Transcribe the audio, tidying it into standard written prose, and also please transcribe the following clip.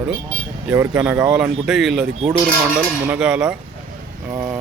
ఎవరికైనా కావాలనుకుంటే వీళ్ళది గూడూరు మండలం మునగాల.